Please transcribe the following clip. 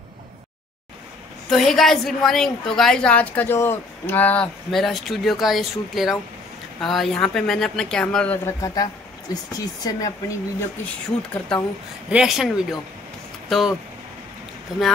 तो hey guys, good morning. तो guys आज का जो मेरा स्टूडियो का ये शूट ले रहा हूँ, यहाँ पे मैंने अपना कैमरा रख रखा था। इस चीज़ से मैं अपनी वीडियो की शूट करता हूँ, रिएक्शन वीडियो। तो मैं।